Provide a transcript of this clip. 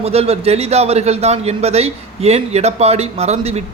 முதல்வர் ஜெயலலிதா அவர்கள்தான் என்பதை ஏன் எடப்பாடி மறந்துவிட்டார்?